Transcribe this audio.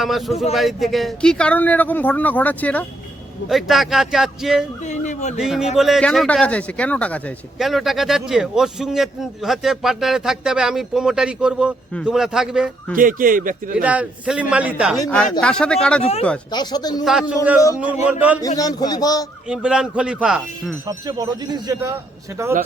আমার শ্বশুর বাড়ির থেকে। কি কারণে এরকম ঘটনা ঘটাচ্ছে এরা? ওই টাকা চাচ্ছে, দিইনি বলে। কেন টাকা চাইছে? কেন টাকা চাইছে? কেন টাকা চাচ্ছে? ওর সঙ্গে হচ্ছে পার্টনারে থাকতে হবে, আমি প্রমোটারি করব, তোমরা থাকবে। কে কে এই ব্যক্তিটার? এটা সেলিম মালিতা। আর তার সাথে কারা যুক্ত আছে? তার সাথে তার সঙ্গে নূর মন্ডল, ইমরান খলিফা, ইমরান খলিফা। সবচেয়ে বড় জিনিস যেটা, সেটা হচ্ছে।